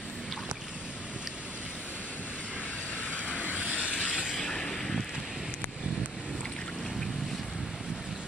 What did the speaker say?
(no speech)